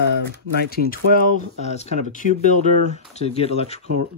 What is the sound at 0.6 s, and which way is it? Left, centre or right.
Speech, left.